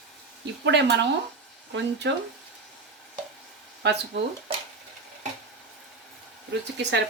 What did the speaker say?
ఇప్పుడే మనము కొంచెం పసుపు, రుచికి.